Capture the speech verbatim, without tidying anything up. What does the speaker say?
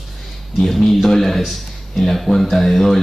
diez mil dólares en la cuenta de dólares.